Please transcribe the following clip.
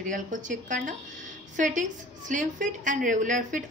Material को check करना। Fittings slim fit and regular fit.